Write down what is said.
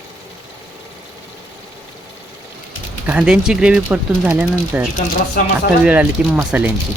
कांद्यांची gravy परतून झाल्यानंतर chicken रस्सा मसाला. आता वेळ आली ती मसाल्यांची.